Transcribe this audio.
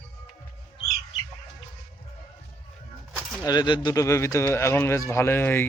আর এদের দুটো বেবি তো এখন বেশ ভালোই হয়ে।